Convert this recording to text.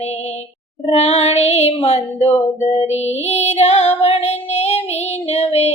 રાણી મંદોદરી રાવણને વિનવે.